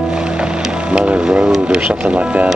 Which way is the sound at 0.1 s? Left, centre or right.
Right.